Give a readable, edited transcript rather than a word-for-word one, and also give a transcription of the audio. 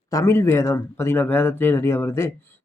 தமிழ் வேதம் பார்த்தீங்கன்னா வேதத்திலே நிறையா வருது.